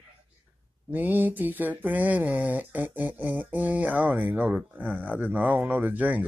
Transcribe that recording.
Need teacher pretty. I don't even know the. I just know I don't know the jingle.